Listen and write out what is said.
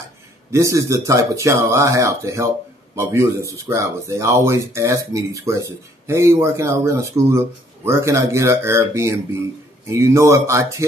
This is the type of channel I have to help my viewers and subscribers. They always ask me these questions. Hey, where can I rent a scooter? Where can I get an Airbnb? And you know, if I tell